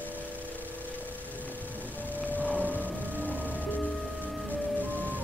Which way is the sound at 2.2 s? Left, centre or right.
Left.